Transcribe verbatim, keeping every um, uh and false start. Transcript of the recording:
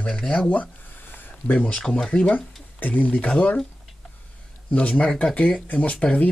Nivel de agua. Vemos como arriba el indicador nos marca que hemos perdido.